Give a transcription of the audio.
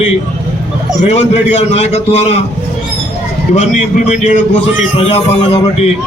రేవంత్ రెడ్డి గారి నాయకత్వాన ఇవన్నీ ఇంప్లిమెంట్ చేయడం కోసం ఈ ప్రజాపాలన కాబట్టి.